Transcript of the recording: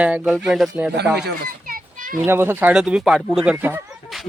गर्लफ्रेंडच नाही आता का? मी ना बस साडे तुम्ही पाठपुढ करता.